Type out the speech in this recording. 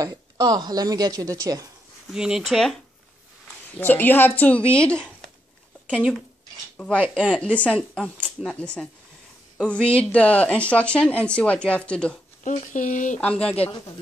Oh, let me get you the chair. You need chair? Yeah. So you have to read. Can you write, listen, not listen. Read the instruction and see what you have to do. Okay. I'm gonna get.